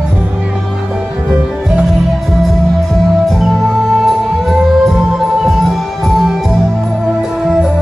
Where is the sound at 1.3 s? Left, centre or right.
Centre.